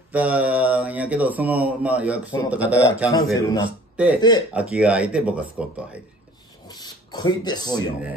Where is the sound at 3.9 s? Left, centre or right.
Centre.